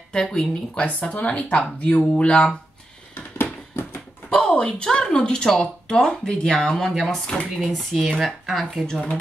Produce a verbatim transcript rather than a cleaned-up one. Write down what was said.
Quindi in questa tonalità viola. Poi giorno diciotto, vediamo, andiamo a scoprire insieme anche il giorno.